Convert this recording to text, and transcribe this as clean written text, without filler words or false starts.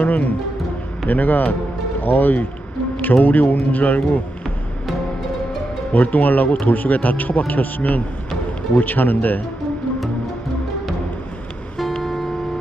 얘네가 어이, 겨울이 오는 줄 알고 월동하려고 돌 속에 다 처박혔으면 옳지 않은데.